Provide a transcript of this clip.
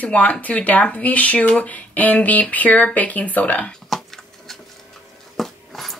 Want to damp the shoe in the pure baking soda.